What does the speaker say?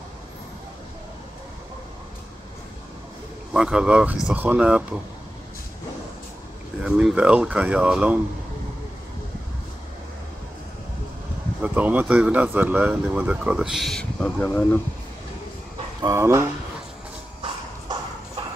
בנק הלוואה וחיסכון היה פה. ימין ואלקה יהלום. ותרמו את המבנה הזה ללימודי קודש עד ימינו. אנו.